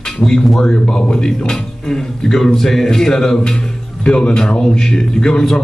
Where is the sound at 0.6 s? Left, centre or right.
Centre.